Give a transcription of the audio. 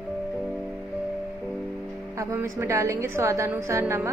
अब हम इसमें डालेंगे स्वादानुसार नमक।